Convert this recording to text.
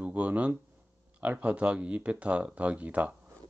두 근은 알파 더하기 2, 베타 더하기 2다.